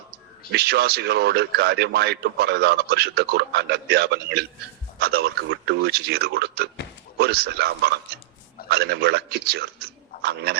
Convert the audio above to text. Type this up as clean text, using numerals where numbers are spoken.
വിശ്വാസികളോട് കാര്യമായിട്ടും പറഞ്ഞതാണ് പരിശുദ്ധ ഖുർആന്റെ അധ്യാപനങ്ങളിൽ. അതവർക്ക് വിട്ടുവീഴ്ച ചെയ്തു കൊടുത്ത് ഒരു സലാം പറഞ്ഞ് അതിനെ വിളക്കി ചേർത്ത് അങ്ങനെ.